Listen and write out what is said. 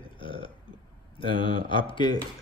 आपके।